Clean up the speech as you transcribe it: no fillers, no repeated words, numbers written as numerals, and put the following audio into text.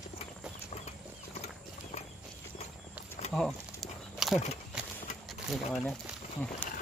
Oh. Ini kawan ya.